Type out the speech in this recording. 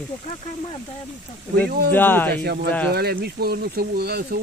Caca mare, dar aia nu s-a Păi eu am Da, vrut așa, mă, da. Că alea mici pe nu să.